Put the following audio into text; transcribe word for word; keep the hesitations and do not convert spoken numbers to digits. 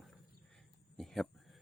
นี่ครับ